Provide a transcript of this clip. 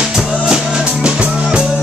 Oh, New Orleans.